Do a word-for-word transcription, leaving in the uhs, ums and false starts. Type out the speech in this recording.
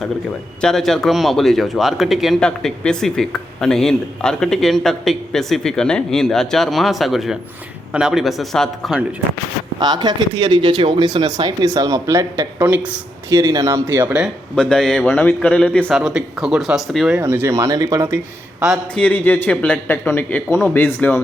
કહેવાય. ચારે ચાર ક્રમમાં બોલી જાઉં છું: આર્કટિક, એન્ટાર્કટિક, પેસિફિક અને હિન્દ. આર્કટિક, એન્ટાર્કટિક, પેસિફિક અને હિન્દ, આ ચાર મહાસાગર છે અને આપણી પાસે સાત ખંડ છે. આ આખે આખી થિયરી જે છે, ઓગણીસો ને સાહીઠની સાલમાં પ્લેટ ટેક્ટોનિક્સ થિયરીના નામથી આપણે બધાએ વર્ણવિત કરેલી હતી સાર્વત્રિક ખગોળશાસ્ત્રીઓએ અને જે માનેલી પણ હતી. આ થિયરી જે છે પ્લેટ ટેક્ટોનિક, એ કોનો બેઝ લેવામાં?